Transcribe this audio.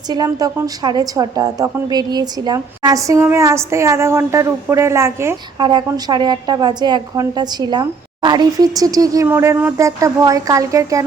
ছিলাম তখন 6:30, তখন বেরিয়েছিলাম। নার্সিংহোমে আসতেই আধা ঘন্টার উপরে লাগে, আর এখন 8:30 বাজে, 1 ঘন্টা ছিলাম। বাড়ি ফিরছি ঠিকই, মনের মধ্যে একটা ভয়, কালকের কেন।